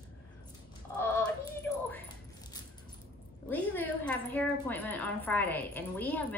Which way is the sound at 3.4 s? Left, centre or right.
Centre.